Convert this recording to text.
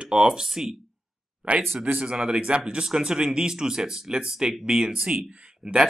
Of C, right? So this is another example. Just considering these two sets, let's take B and C. In that